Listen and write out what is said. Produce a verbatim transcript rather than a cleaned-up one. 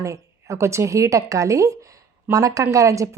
కొంచెం హీట్ ఎక్కాలి. మనకు కంగారు అని చెప్పి.